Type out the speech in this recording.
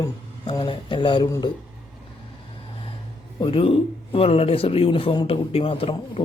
അങ്ങനെ എല്ലാവരും ഉണ്ട്. ഒരു വെള്ള ഡ്രസ് യൂണിഫോം ഇട്ട കുട്ടി മാത്രം.